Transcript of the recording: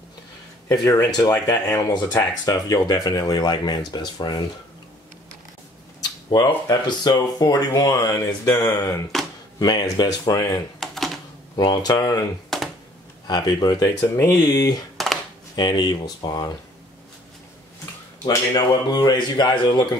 If you're into like that Animals Attack stuff, you'll definitely like Man's Best Friend. Well, episode 41 is done. Man's Best Friend. Wrong Turn. Happy birthday to me and Evil Spawn. Let me know what Blu-rays you guys are looking